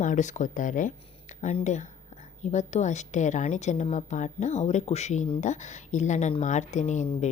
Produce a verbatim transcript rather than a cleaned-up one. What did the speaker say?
ಮಾಡಿಸ್ಕೋತಾರೆ. And ಇವತ್ತು ಅಷ್ಟೇ ರಾಣಿ ಚೆನ್ನಮ್ಮ ಪಾರ್ಟ್ನ ಅವರೇ ಖುಷಿಯಿಂದ ಇಲ್ಲ ನಾನು ಮಾಡ್ತೀನಿ ಅಂದ್ಬಿಟ್ಟು.